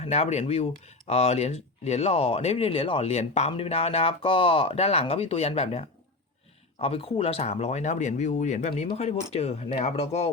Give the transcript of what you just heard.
นะครับเหรียญวิวเหรียญหล่อนี่เหรียญหล่อเหรียญปั๊มนี่นะครับก็ด้านหลังก็มีตัวยันแบบเนี้ย เอาไปคู่ละ300นะครับเหรียญวิวเหรียญแบบนี้ไม่ค่อยได้พบเจอนะครับแล้วก็